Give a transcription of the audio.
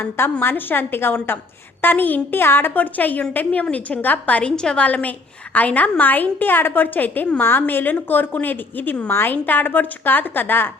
అంతా మనశ్శాంతిగా ఉంటాం. తన ఇంటి ఆడపడుచు అయ్యుంటే మేము నిజంగా భరించే వాళ్ళమే. అయినా మా ఇంటి ఆడపడుచు అయితే మా మేలును కోరుకునేది. ఇది మా ఇంటి ఆడపడుచు కాదు కదా.